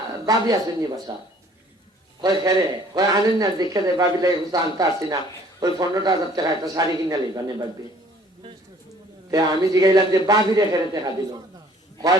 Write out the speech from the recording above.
বাবি আসেননি বাসা? কয় খেরে, কয় আনেন না, দেখে দেয় বাবি লাগে কিছু আনতে আসছি না, ওই 15,000 টাকা একটা শাড়ি কিনে লইবা নে বাবি। আমি জিগাইলাম যে বাবিরে খেরে দেখা দিল। কয়।